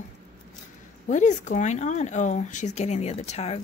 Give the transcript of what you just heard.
What is going on? Oh, she's getting the other tag.